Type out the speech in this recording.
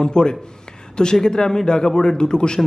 পড়ে। তো সেক্ষেত্রে আমি ঢাকা বোর্ডের দুটো কোশ্চেন।